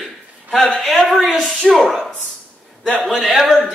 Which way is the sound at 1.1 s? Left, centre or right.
Centre.